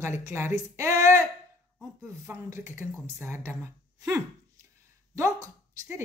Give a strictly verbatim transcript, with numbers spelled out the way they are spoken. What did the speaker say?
Les Clarisse. Eh, on peut vendre quelqu'un comme ça, Adama. Hmm. Donc, j'étais.